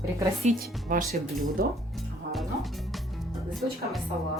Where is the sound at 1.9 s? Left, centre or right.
Centre.